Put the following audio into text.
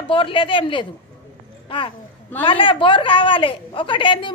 Bore లేదు, ఏం లేదు. మళ్ళీ బోర్ కావాలి. ఒకటి ఏంది?